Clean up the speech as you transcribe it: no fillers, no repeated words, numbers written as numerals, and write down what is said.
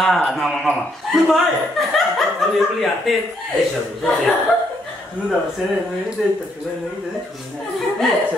ꓠꓹ ꓟ ꓥ ꓟ ꓠꓴ ꓐꓯ ꓮ ꓡꓲ ꓐꓰ ꓡꓰ ꓔꓯ ꓮ ꓫꓵ ꓡꓳ ꓢꓲ ꓠꓴ ꓓꓽ ꓢꓯꓼ ꓠꓴ ꓬꓲ ꓔꓯ ꓔꓯ ꓕꓲ ꓠꓴ ꓬꓲ ꓔꓯ ꓕꓲ ꓠꓴ ꓬꓲ